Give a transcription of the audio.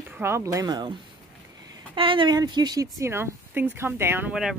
Problemo. And then we had a few sheets, you know, things come down or whatever.